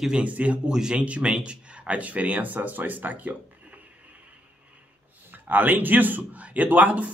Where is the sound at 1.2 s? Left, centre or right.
Centre.